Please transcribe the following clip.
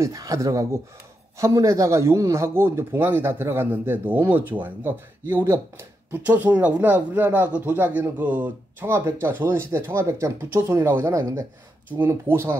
다 들어가고 화문에다가 용하고 이제 봉황이 다 들어갔는데 너무 좋아요. 그러니까 이게 우리가 부처손이라 우리나라 그 도자기는 그 청화백자, 조선시대 청화백자는 부처손이라고 하잖아요. 근데 중국은 보상.